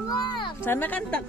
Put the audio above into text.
Sana kan tak.